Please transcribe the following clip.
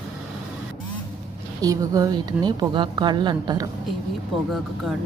ఇవిగో వీటిని పొగాకు కాళ్ళు అంటారు. ఇవి పొగాకు కాళ్ళు.